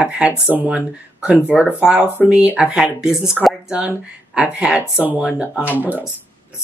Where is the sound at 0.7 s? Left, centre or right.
Centre.